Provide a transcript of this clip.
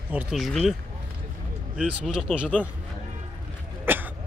Арты Жигули. Ээси бул жакта окшойт, а?